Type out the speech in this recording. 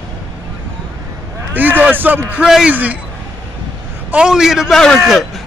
He's on something crazy. Only in America.